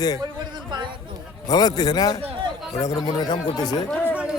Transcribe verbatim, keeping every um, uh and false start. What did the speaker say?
ভালো লাগতেছে না? ওরা কোনো মনের কাম করতেছে।